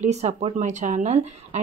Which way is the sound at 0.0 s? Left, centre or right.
Right.